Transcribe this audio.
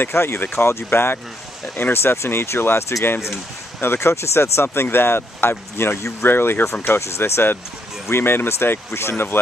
They cut you. They called you back. Interception each your last two games. And now the coaches said something that you rarely hear from coaches. They said, "We made a mistake. We shouldn't have let.